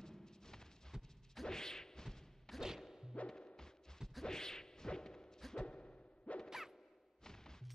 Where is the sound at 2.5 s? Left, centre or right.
Centre.